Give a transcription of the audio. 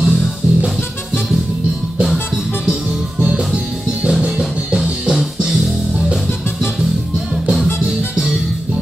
(no speech)